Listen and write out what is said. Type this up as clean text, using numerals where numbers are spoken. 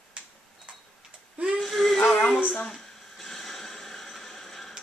Wow, we're almost done.